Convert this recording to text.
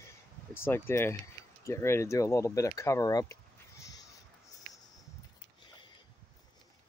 Looks like they're getting ready to do a little bit of cover up.